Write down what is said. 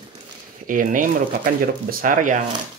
Ini merupakan jeruk besar yang